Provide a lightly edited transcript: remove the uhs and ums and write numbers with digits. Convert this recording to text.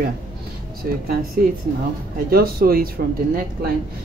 So you can see it now. I just sew it from the neckline.